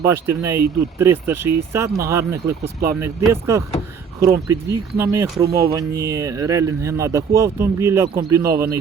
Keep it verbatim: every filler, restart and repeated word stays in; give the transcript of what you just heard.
Бачите, в неї йдуть триста шістдесят на гарних легкосплавних дисках, хром під вікнами, хромовані релінги на даху автомобіля, комбінований.